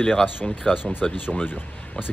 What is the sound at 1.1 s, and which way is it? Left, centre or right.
Speech, left.